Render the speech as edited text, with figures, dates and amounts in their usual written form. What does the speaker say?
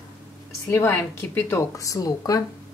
Сливаем кипяток с лука.